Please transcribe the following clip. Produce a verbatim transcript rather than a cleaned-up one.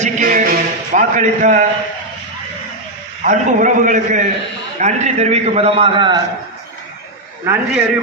கட்சிக்கு வாக்களித்த அன்பு உறவுகளுக்கு நன்றி தெரிவிக்கும் விதமாக நன்றி அறி.